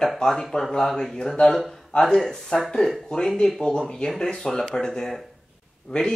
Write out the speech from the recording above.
பாதிப்புகளாக இருந்தாலும் அது சற்று குறைந்தே போகும் என்றே சொல்லப்படுது. வெளி.